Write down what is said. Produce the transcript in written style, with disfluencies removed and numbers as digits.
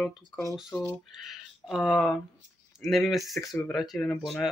Tu Kalousovou. A nevím, jestli se k sobě vrátili nebo ne.